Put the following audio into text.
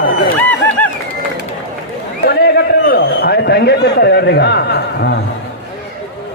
ಕೊನೆ ಘಟ್ಟದು. ಆಯ್ತು, ಹಂಗೆ ಕೂತಾರೆ ಹೇಳ್ರಿ ಈಗ. ಹಾ.